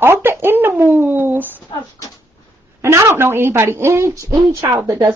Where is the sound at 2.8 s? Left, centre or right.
Right.